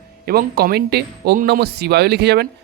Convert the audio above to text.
এবং কমেন্টে ওং নমঃ শিবায় লিখে যাবেন।